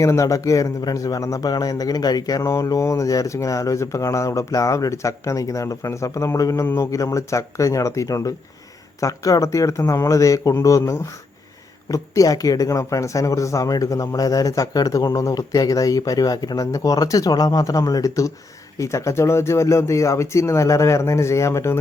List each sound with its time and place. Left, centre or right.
0.0 s speech: left